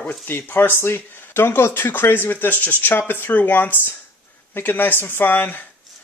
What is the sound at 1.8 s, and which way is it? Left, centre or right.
Speech, left.